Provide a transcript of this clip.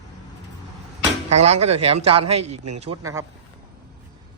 ทางร้านก็จะแถมจานให้อีกหนึ่งชุดนะครับ